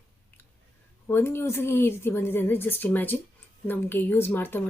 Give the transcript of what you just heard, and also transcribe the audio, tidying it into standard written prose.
One ಯೂಸ್ಗೆ ಈ ರೀತಿ ಬಂದಿದೆ ಅಂದರೆ ಜಸ್ಟ್ ಇಮ್ಯಾಜಿನ್, ನಮಗೆ ಯೂಸ್ ಮಾಡ್ತಾ ಮಾಡ್ತಾ.